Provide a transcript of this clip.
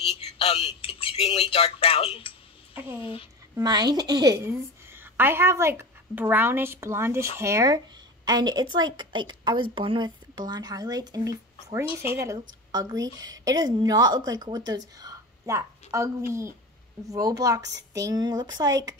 Extremely dark brown. Okay, mine is, I have like brownish, blondish hair, and it's like I was born with blonde highlights, and before you say that it looks ugly, it does not look like what that ugly Roblox thing looks like.